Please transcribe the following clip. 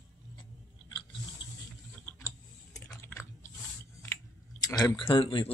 I am currently